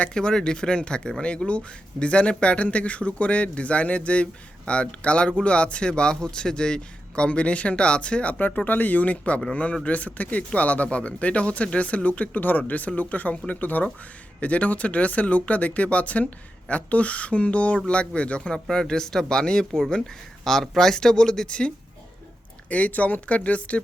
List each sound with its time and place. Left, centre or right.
0.0 s speech: left
8.4 s speech: left; by 21.4 s centre
21.4 s speech: left
22.7 s speech: left